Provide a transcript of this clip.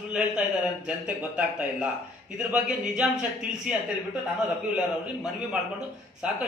ಸುಳ್ಳು ಹೇಳ್ತಾ ಇದ್ದಾರೆ ಅಂತ ಜನತೆ ಗೊತ್ತಾಗ್ತಾ ಇಲ್ಲ. ಇದ್ರ ಬಗ್ಗೆ ನಿಜಾಂಶ ತಿಳಿಸಿ ಅಂತ ಹೇಳ್ಬಿಟ್ಟು ನಾನು ರಫೀವುಲ್ಲಾ ಅವರಲ್ಲಿ ಮನವಿ ಮಾಡಿಕೊಂಡು ಸಾಕಷ್ಟು.